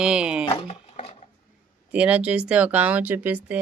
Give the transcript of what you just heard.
తీరా చూస్తే ఒక ఆమె చూపిస్తే.